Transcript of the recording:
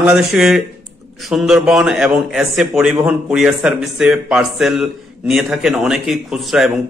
বাংলাদেশের সুন্দরবন এবং এসএ পরিবহন কুরিয়ার সার্ভিসে পার্সেল নিয়ে থাকেন অনেকেই খুচরা এবং